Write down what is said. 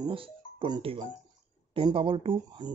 -21, 10 power 2 100।